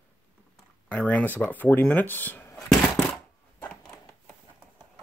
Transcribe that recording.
I ran this about 40 minutes.